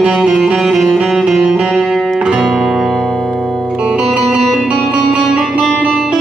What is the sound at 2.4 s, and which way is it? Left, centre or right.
Music, centre.